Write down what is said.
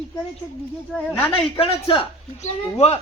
ઈકણે છે કે બીજે ચોય? ના ના, ઈકણ જ છે. ઈકણે? ઉવ્વ.